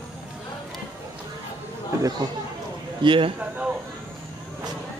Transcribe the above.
ये देखो ये है।